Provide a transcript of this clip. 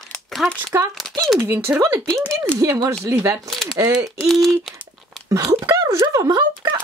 Kaczka, pingwin, czerwony pingwin? Niemożliwe. I małpka, różowa małpka.